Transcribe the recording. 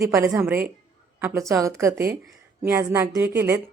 दीपाली झांबरे आपलं स्वागत करते. मी आज नागदिवे केलेत.